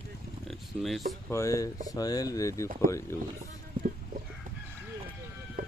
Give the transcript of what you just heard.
It's mixed soil ready for use.